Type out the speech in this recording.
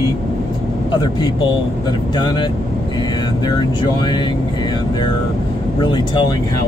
Other people that have done it and they're enjoying and they're really telling how